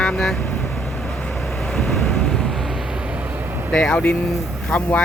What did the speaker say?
ำนะ แต่เอาดินค้ำไว้